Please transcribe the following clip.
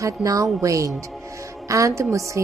Had now waned, and the Muslim